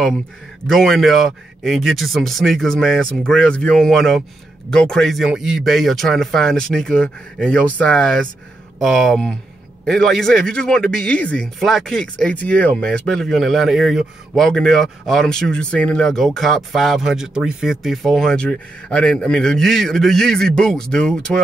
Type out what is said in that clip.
Go in there and get you some sneakers, man, some grails. If you don't want to go crazy on eBay or trying to find a sneaker in your size. And like you said, if you just want it to be easy, FlyKickz ATL, man. Especially if you're in the Atlanta area, walk in there, all them shoes you seen in there, go cop 500, 350, 400. I mean, the Yeezy boots, dude,